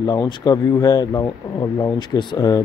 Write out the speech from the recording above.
Lounge का view है और लाउंज के।